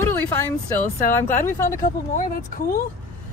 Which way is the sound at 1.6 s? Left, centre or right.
Left.